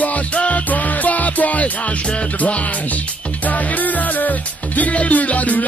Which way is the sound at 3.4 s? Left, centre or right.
Left.